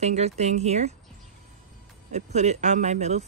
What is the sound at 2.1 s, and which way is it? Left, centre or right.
Speech, centre.